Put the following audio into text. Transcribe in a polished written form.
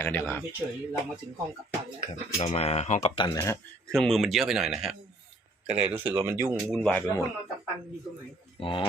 กันดีกว่า เฉยๆเรามาถึงห้องกัปตันแล้ว ครับ เรามาห้องกัปตันนะฮะ เครื่องมือมันเยอะไปหน่อยนะฮะ ก็เลยรู้สึกว่ามันยุ่งวุ่นวายไปหมด แล้วห้องกัปตันอยู่ตรงไหน อ๋อ